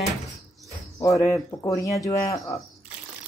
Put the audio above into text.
और पकौड़ियाँ जो है।